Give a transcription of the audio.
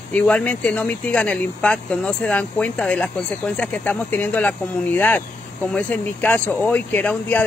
Igualmente no mitigan el impacto, no se dan cuenta de las consecuencias que estamos teniendo en la comunidad, como es en mi caso hoy, que era un día.